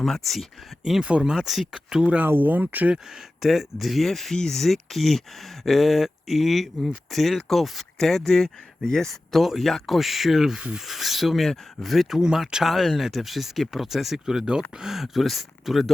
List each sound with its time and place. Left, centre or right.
0.0 s speech: centre
2.2 s speech: right
2.5 s speech: right
3.4 s speech: centre
9.3 s speech: centre